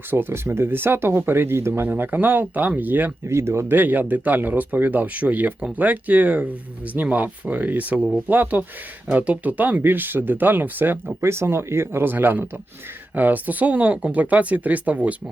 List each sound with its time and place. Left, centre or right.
0.1 s speech: right
1.9 s speech: right
3.2 s speech: right
3.7 s speech: right
11.2 s speech: right